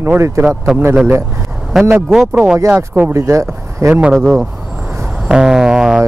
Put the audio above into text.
ನೋಡಿರ್ತೀರ ತಮ್ಮನೇಲಲ್ಲಿ. ನನ್ನ ಗೋಪುರ ಹೊಗೆ ಹಾಕ್ಸ್ಕೊಬಿಟ್ಟಿದ್ದೆ, ಏನು ಮಾಡೋದು.